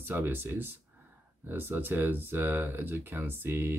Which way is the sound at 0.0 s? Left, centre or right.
Right.